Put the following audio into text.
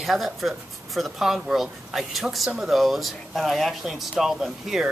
Have that for the Pondworld. I took some of those and I actually installed them here.